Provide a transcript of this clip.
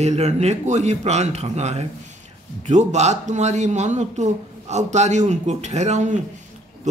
लड़ने को ही प्राण ठाना है। जो बात तुम्हारी मानो तो अवतारी उनको ठहराऊं। तो।